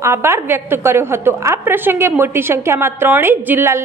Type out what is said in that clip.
આભાર વ્યક્ત કર્યો હતો. આ પ્રસંગે મોટી સંખ્યામાં ત્રણેય જિલ્લા.